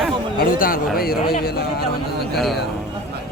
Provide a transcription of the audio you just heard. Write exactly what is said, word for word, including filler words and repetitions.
అడుగుతారు బాబాయ్, ఇరవై వేల ఆరు వందలు అడిగారు.